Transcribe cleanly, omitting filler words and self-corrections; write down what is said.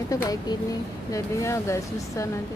Itu kayak gini, jadinya agak susah nanti.